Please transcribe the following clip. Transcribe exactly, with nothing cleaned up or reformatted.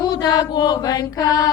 Chuda głoweńka.